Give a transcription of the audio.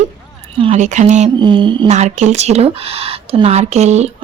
আর এখানে নারকেল ছিল, তো নারকেল।